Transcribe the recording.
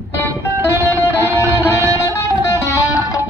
(no speech)